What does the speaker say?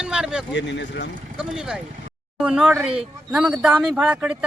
ಏನ್ ನಿನ್ನ ಹೆಸರು? ಕಮಲಿಬಾಯಿ. ನೋಡ್ರಿ, ನಮಗ್ ದಾಮಿ ಬಹಳ ಕಡಿತ.